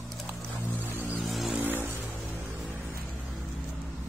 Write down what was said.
(no speech)